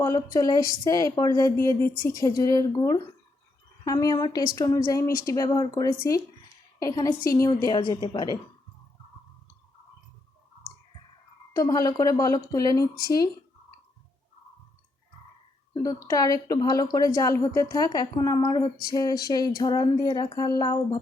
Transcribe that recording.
বলক চলে এসছে। এই পর্যায়ে দিয়ে দিচ্ছি খেজুরের গুড়। আমি আমার টেস্ট অনুযায়ী মিষ্টি ব্যবহার করেছি, এখানে চিনিও দেওয়া যেতে পারে। তো ভালো করে বলক তুলে নিচ্ছি। দুধটা আর একটু ভালো করে জাল হতে থাক। এখন আমার হচ্ছে সেই ঝরান দিয়ে রাখা লাউ।